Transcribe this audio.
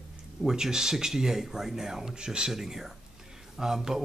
which is 68 right now, it's just sitting here. But